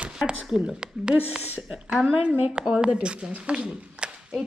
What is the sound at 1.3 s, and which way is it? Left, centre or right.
Speech, right.